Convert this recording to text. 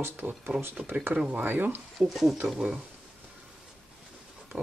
Просто прикрываю, укутываю.